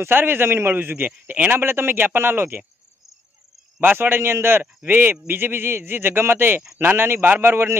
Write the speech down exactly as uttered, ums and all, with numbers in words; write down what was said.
અનુસાર વે જમીન મળવી જોઈએ, એના બદલે તમે જ્ઞાપન આલો કે બાંસવાડાની અંદર વે બીજી બીજી જે જગ્યામાં તે નાના નાની બાર બાર વર્ષની.